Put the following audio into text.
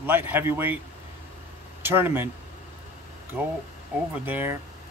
Light heavyweight tournament. Go over there.